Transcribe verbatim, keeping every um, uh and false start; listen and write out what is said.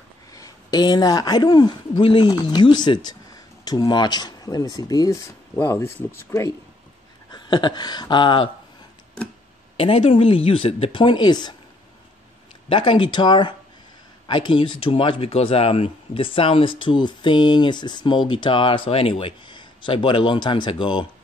And uh, I don't really use it too much. Let me see this. Wow, this looks great. uh, and I don't really use it. The point is, that kind of guitar, I can use it too much because um, the sound is too thin. It's a small guitar. So anyway, so I bought it a long time ago.